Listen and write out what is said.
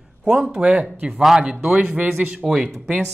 Quanto é que vale 2 vezes 8? Pensa.